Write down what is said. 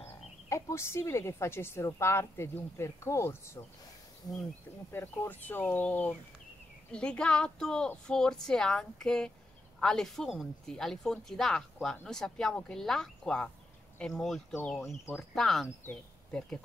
È possibile che facessero parte di un percorso, un percorso legato forse anche alle fonti d'acqua. Noi sappiamo che l'acqua è molto importante perché